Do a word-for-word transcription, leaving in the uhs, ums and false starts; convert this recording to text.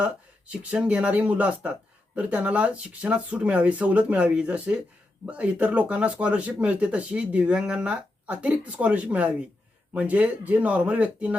शिक्षण घेणारी मुलं असतात, तर त्यांना शिक्षणात सूट मिळावी, सवलत मिळावी. जसे इतर लोकांना स्कॉलरशिप मिळते तशी दिव्यांगांना अतिरिक्त स्कॉलरशिप मिळावी. म्हणजे जे नॉर्मल व्यक्तींना.